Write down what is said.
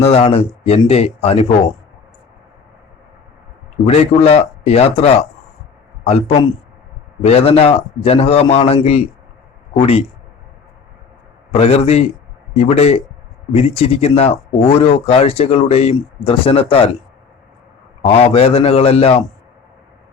എന്നതാണ് എന്റെ അനുഭവം. ഇവിടേക്കുള്ള യാത്ര അല്പം വേദനാജനകമാണെങ്കിൽ കൂടി പ്രകൃതി ഇവിടെ വിരിച്ചിരിക്കുന്ന ഓരോ കാഴ്ചകളുടെയും ദർശനത്താൽ ആ വേദനകളെല്ലാം.